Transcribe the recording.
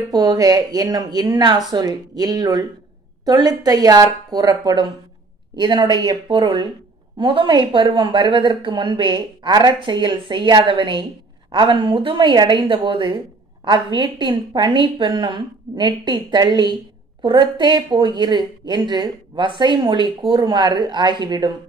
போக என்னும் இன்னா சொல் இல்லுள் தொழுத்தையார் கூறப்படும். இதனுடைய பொருள், முதுமை பருவம் வருவதற்கு முன்பே அறச்செயல் செய்யாதவனை அவன் முதுமை அடைந்தபோது அவ்வீட்டின் பணி பெண்ணும் நெட்டி தள்ளி புறத்தே போயிரு என்று வசைமொழி கூறுமாறு ஆகிவிடும்.